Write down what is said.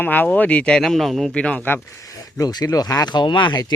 เอาโอ้ยดีใจน้ำน้องนุ่งพี่น้องครับ ลูกศิษย์ลูกหาเขามาให้เจอ